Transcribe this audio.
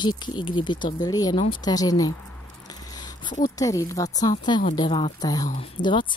I kdyby to byly jenom vteřiny. V úterý 29.